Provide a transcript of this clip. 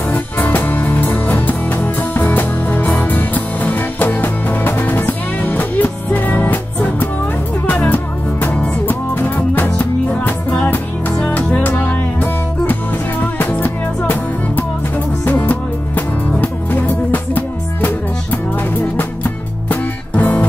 Тенью стелется конь вороной, словно в ночи раствориться желая, грудью изрезал воздух сухой, небо первые звезды рождая.